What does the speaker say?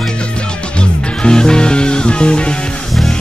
(no speech)